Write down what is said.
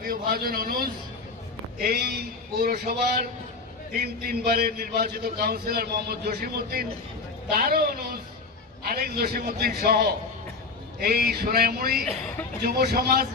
প্রিয় ভাজন অনুজ, এই পৌরসভার তিনবারের নির্বাচিত কাউন্সিলর মোহাম্মদ জসিমউদ্দিন, তারও অনুজ আরেক জসিমউদ্দিন সহ এই সোনাইমুড়ি যুব সমাজ।